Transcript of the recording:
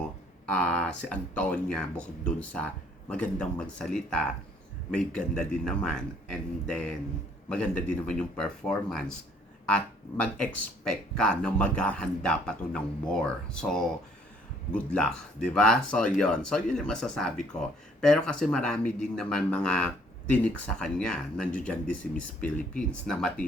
Si Antonia, bukod dun sa magandang magsalita, may ganda din naman. And then, maganda din naman yung performance. At mag-expect ka na maghahanda pa to ng more. So, good luck, di ba? So, yon. So, yun yung masasabi ko. Pero kasi marami din naman mga tinik sa kanya. Nandiyan din si Miss Philippines na mati.